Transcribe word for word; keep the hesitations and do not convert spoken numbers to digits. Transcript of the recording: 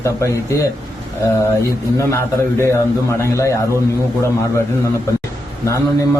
ತಪ್ಪಾಗೈತಿ. ಆ, ಇ- ಇನ್ನೊಮ್ಮೆ ಆ ಥರ ವಿಡಿಯೋ ಒಂದು ಮಾಡಂಗಿಲ್ಲ. ಯಾರು ನೀವು ಕೂಡ ಮಾಡಬೇಡ್ರಿ. ನನ್ನ ಪ- ನಾನು ನಿಮ್ಮ.